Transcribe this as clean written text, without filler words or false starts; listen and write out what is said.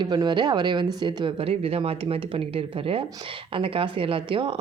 பண்ணுவார், அவரே வந்து சேர்த்து வைப்பார். இப்படி தான் மாற்றி மாற்றி பண்ணிக்கிட்டே இருப்பார். அந்த காசு எல்லாத்தையும்.